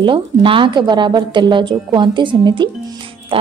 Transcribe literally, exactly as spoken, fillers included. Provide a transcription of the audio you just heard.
ନା କେ ବରାବର ତେଲ ଯେଉଁ କୁହନ୍ତି ସେମିତି।